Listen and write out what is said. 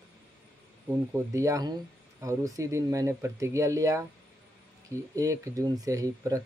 उनको दिया हूँ। और उसी दिन मैंने प्रतिज्ञा लिया कि 1 जून से ही।